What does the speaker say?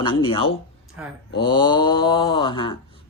หนังเหนียว ใช่ โอ้ฮะ